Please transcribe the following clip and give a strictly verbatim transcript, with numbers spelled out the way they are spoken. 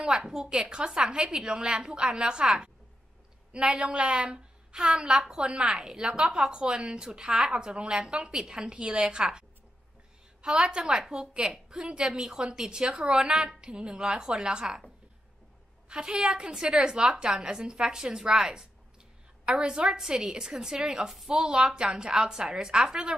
งหวัดภูเก็ตเขาสั่งให้ปิดโรงแรมทุกอันแล้วค่ะ ในโรงแรมห้ามรับคนใหม่ แล้วก็พอคนสุดท้ายออกจากโรงแรมต้องปิดทันทีเลยค่ะ เพราะว่าจังหวัดภูเก็ตเพิ่งจะมีคนติดเชื้อโคโรนาถึง หนึ่งร้อย คนแล้วค่ะ Pattaya considers lockdown as infections rise. A resort city is considering a full lockdown to outsiders after the